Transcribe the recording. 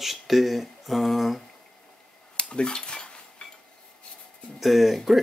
The grip.